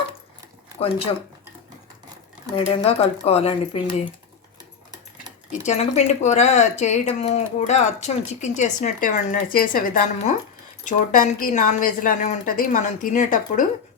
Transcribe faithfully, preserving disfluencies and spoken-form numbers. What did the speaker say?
కొంచెం మీడియంగా కలుపుకోవాలండి పిండి. ఈ శనగపిండి కూర చేయడము కూడా అచ్చం చికెన్ చేసినట్టే చేసే విధానము. చూడటానికి నాన్ వెజ్లానే ఉంటుంది, మనం తినేటప్పుడు.